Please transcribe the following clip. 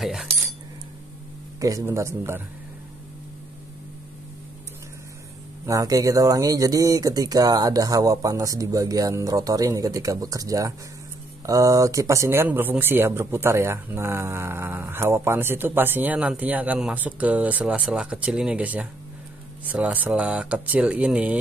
Ya. Oke, sebentar, sebentar. Nah, oke, kita ulangi. Jadi ketika ada hawa panas di bagian rotor ini ketika bekerja, kipas ini kan berfungsi ya, berputar ya. Nah, hawa panas itu pastinya nantinya akan masuk ke sela-sela kecil ini guys ya. Sela-sela kecil ini.